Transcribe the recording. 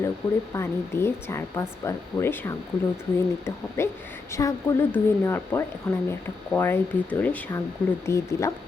করে পানি দিয়ে 4-5 বার করে শাকগুলো ধুয়ে নিতে হবে। শাকগুলো ধুয়ে নেওয়ার পর এখন আমি একটা কড়াইয়ের ভিতরে শাকগুলো দিয়ে দিলাম।